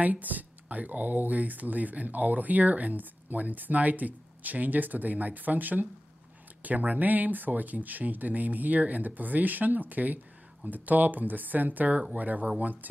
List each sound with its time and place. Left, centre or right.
0.0 s speech: right